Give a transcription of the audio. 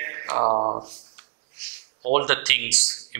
All the things.